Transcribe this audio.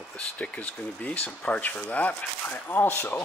The stick is going to be, some parts for that. I also